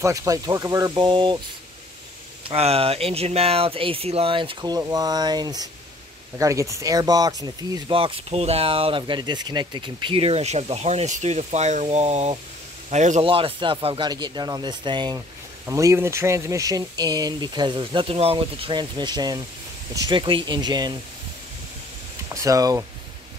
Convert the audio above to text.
Flexplate torque converter bolts, engine mounts, AC lines, coolant lines. I got to get this air box and the fuse box pulled out. I've got to disconnect the computer and shove the harness through the firewall. There's a lot of stuff I've got to get done on this thing. I'm leaving the transmission in because there's nothing wrong with the transmission. It's strictly engine. So